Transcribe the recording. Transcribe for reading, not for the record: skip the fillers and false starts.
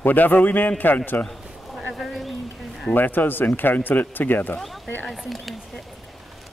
Whatever we may encounter, Whatever we may encounter, let us encounter it together. Let us encounter it.